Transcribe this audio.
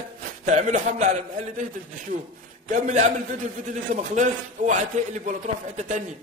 هيعملوا حمله على المحل ده يدشدشوه. كمل يا عم الفيديو، الفيديو لسه ما خلصش، اوعى تقلب ولا تروح في حتة تانية.